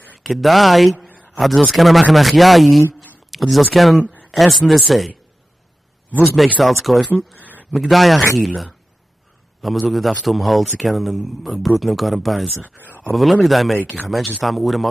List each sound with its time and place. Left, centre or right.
0.2 s a man's voice: centre
6.2 s a man's voice: centre
7.3 s a sound: right
7.7 s a man's voice: centre
12.7 s speech: left
13.1 s a man's voice: centre